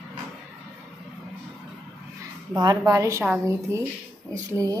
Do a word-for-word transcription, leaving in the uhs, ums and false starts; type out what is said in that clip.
बाहर बारिश आ गई थी इसलिए।